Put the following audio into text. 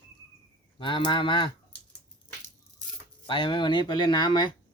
มามามา ไปไหมวันนี้ไปเล่นน้ำไหม?